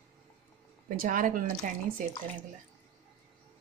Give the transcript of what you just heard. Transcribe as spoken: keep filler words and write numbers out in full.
இப்போ ஜாரை கழுவுன தண்ணியும் சேர்த்துறேன் இதில்.